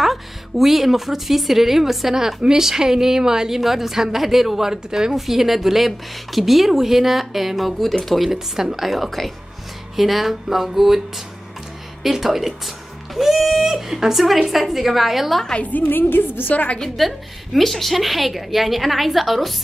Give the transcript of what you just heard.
والمفروض فيه سريرين بس أنا مش هنام عليه النهارده، بس هنبهدله برضه، تمام. وفي هنا دولاب كبير، وهنا موجود ال toilet. استنوا، أيوه okay، هنا موجود ال toilet. I'm super excited يا جماعة. يلا عايزين ننجز بسرعة جدا، مش عشان حاجة، يعني أنا عايزه ارص.